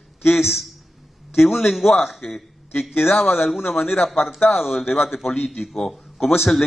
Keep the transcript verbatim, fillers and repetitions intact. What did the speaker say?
Que es que un lenguaje que quedaba de alguna manera apartado del debate político, como es el